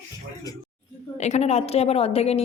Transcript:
এখানে রাত্রে আবার অর্ধেকে নিয়ে।